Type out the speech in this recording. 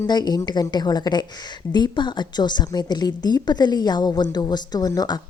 8 ಗಂಟೆ ಒಳಗಡೆ ದೀಪ ಹಚ್ಚೋ ಸಮಯದಲ್ಲಿ ದೀಪದಲ್ಲಿ ಯಾವ ಒಂದು ವಸ್ತುವನ್ನು.